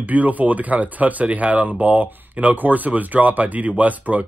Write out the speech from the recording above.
Beautiful with the kind of touch that he had on the ball. You know, of course, it was dropped by Dede Westbrook.